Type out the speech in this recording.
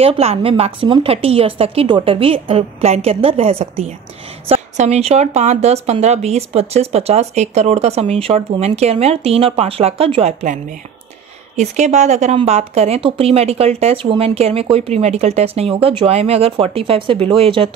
Care plan में maximum 30 years तक की डॉटर भी प्लान के अंदर रह सकती है। सम इंश्योर्ड 5, 10, 15, 20, 25, 50, 1 करोड़ का sum insured women care में और 3 और 5 लाख का जॉय प्लान में है। इसके बाद अगर हम बात करें तो pre medical test, women care में कोई pre medical test नहीं होगा। जॉय में अगर 45 से बिलो एज है।